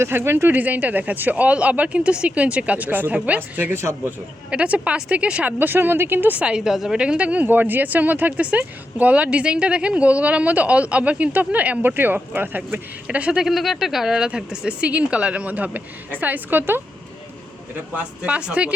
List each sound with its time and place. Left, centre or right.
0.0 s speech: right
3.7 s speech: right
4.5 s speech: centre
6.4 s speech: centre; by 12.8 s right
13.1 s speech: centre
13.4 s speech: centre; by 16.8 s right
17.9 s speech: centre